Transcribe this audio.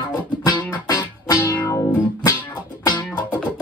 (no speech)